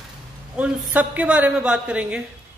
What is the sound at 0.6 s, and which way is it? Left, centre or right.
A man's voice, centre.